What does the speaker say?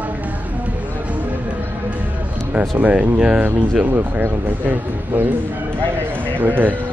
Chỗ này anh Minh Dưỡng vừa khoe còn mấy cây mới về.